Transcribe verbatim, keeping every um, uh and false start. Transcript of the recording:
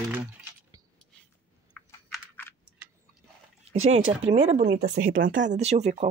Gente, a primeira bonita a ser replantada, deixa eu ver qual.